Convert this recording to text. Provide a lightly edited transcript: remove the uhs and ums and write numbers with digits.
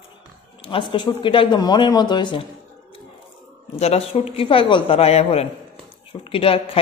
আজকে শুটকিটা একদম মনের মতো হয়েছে। যারা শুটকি পাগল তারা আয়া করেন শুটকিটা।